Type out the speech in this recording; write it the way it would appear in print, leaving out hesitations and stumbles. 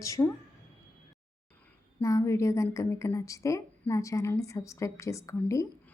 నా వీడియో కనుక మీకు నచ్చితే నా ఛానల్ని సబ్స్క్రైబ్ చేసుకోండి.